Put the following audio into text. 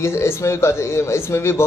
इसमें भी बहुत।